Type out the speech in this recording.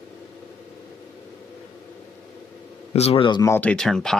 This is where those multi-turn